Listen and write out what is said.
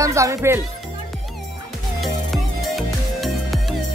আমি ফেল।